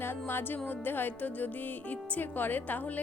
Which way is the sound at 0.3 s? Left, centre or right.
Left.